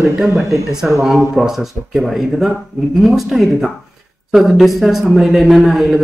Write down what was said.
சொல்லிட்டேன், but it is a long process, ஓகேவா? இதுதான் மோஸ்ட்டாக இதுதான். ஸோ அது டிஸ்சார்ஜ் சம்மரியில் என்னென்ன எழுதணும்?